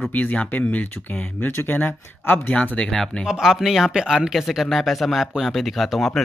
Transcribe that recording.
Rupees यहाँ पे मिल चुके हैं, मिल चुके हैं ना। अब ध्यान से देखना है आपने। अब आपने यहाँ पे अर्न कैसे करना है पैसा, मैं आपको यहाँ पे दिखाता हूँ। आपने।